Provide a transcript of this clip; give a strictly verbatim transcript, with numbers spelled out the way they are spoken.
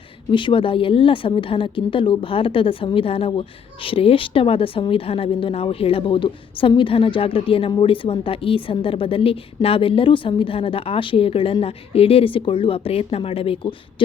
ವಿಶ್ವದ ಎಲ್ಲ ಸಂವಿಧಾನಕ್ಕಿಂತಲೂ ಭಾರತದ ಸಂವಿಧಾನವು ಶ್ರೇಷ್ಠವಾದ ಸಂವಿಧಾನವೆಂದು ನಾವು ಹೇಳಬಹುದು. ಸಂವಿಧಾನ ಜಾಗೃತಿಯನ್ನು ಮೂಡಿಸುವಂಥ ಈ ಸಂದರ್ಭದಲ್ಲಿ ನಾವೆಲ್ಲರೂ ಸಂವಿಧಾನದ ಆಶಯಗಳನ್ನು ಈಡೇರಿಸಿಕೊಳ್ಳುವ ಪ್ರಯತ್ನ ಮಾಡಬೇಕು.